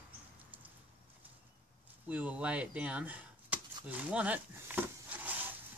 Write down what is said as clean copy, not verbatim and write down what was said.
We will lay it down where we want it.